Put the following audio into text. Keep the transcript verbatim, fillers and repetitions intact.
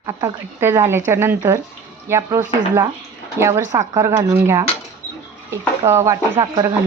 आता घट्ट झाल्याच्या नंतर या प्रोसेसला यावर साखर घालून घ्या. एक वाटी साखर घालून.